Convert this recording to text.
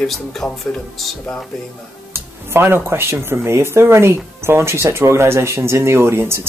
Gives them confidence about being there. Final question from me. If there were any voluntary sector organisations in the audience at